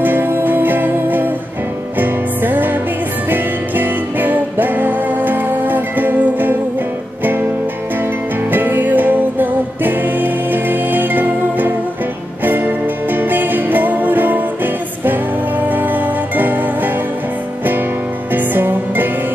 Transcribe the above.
Sabes bem que em meu barco eu não tenho nem ouro nem espadas, somente.